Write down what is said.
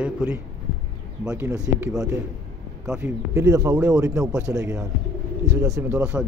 है पूरी, बाकी नसीब की बात है। काफ़ी पहली दफ़ा उड़े और इतने ऊपर चले गए यार, इस वजह से मैं थोड़ा सा।